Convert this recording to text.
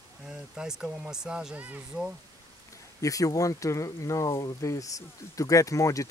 Тайского массажа Зузо. If you want to know this, to get more details.